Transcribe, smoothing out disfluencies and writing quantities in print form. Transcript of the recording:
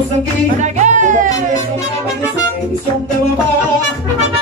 Aquí. ¿Para qué? Bendición de mamá.